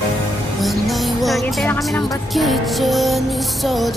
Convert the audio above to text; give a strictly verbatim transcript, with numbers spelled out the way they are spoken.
When I walk So, hintay lang kami ng bus. Kitchen, you saw.